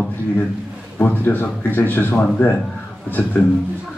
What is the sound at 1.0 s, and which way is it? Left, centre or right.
A man's voice, left.